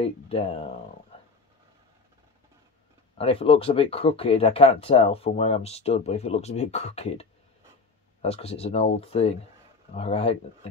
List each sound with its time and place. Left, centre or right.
0.0 s speech: centre
3.2 s speech: centre